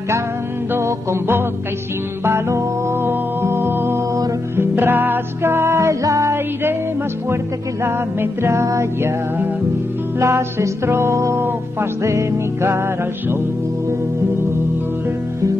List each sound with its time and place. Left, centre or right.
0.7 s music: right
7.8 s music: right
10.1 s music: right